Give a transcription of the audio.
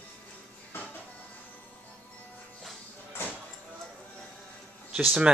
Just a minute.